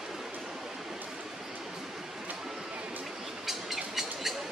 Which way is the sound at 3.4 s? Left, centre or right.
Centre.